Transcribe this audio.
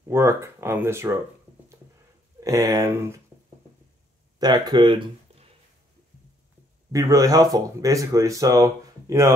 work on this rope. And that could be really helpful, basically. So,